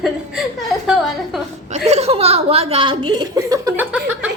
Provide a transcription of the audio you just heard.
Natawa naman. Ba't ka tumawa, gagi?